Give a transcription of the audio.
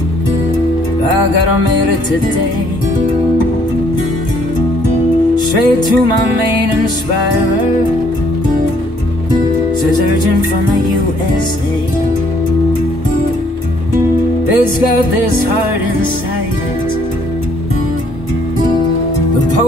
I gotta mail it today, straight to my main inspirer. Says urgent from the USA. It's got this heart inside it. The